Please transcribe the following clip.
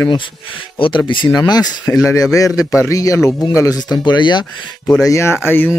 Tenemos otra piscina más, el área verde, parrilla, los bungalows están por allá. Por allá hay un